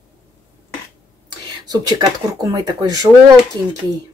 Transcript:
Супчик от куркумы такой желтенький.